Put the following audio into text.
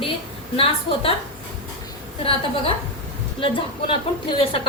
नाश होतात. तर आता बघा, झाकून आपण ठेवूया सकाळ.